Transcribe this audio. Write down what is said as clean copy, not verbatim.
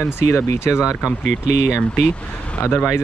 And see, the beaches are completely empty. Otherwise,